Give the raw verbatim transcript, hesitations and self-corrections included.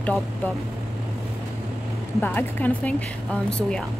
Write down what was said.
Top um, bag kind of thing. Um, so yeah.